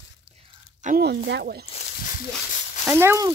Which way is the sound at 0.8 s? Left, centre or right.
Right.